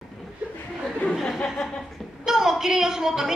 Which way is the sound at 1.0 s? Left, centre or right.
Left.